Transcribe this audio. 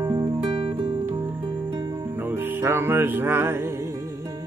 No summer's high.